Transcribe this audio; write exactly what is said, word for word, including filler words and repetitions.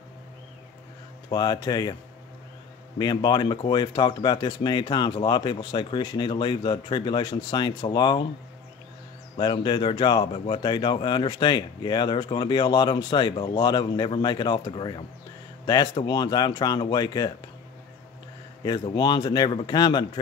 That's why I tell you, me and Bonnie McCoy have talked about this many times. A lot of people say, Chris, you need to leave the tribulation saints alone. Let them do their job. But what they don't understand, yeah, there's gonna be a lot of them saved, but a lot of them never make it off the ground. That's the ones I'm trying to wake up, is the ones that never become a